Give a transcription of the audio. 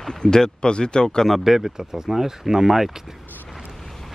Дед пазителка на бебетата, знаеш? На майките.